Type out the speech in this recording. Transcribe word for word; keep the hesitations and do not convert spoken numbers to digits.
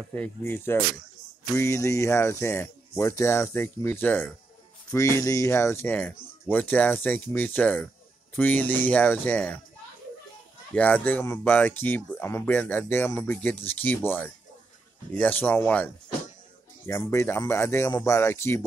Community Service. Free Lee House Hand. Worth the House Community Service. Free Lee House Hand. Worth the House Community Service. Free Lee House Hand. Yeah, I think I'm about to keep. I'm gonna be. I think I'm gonna be get this keyboard. Yeah, that's what I want. Yeah, I'm. Be, I'm I think I'm about that keyboard.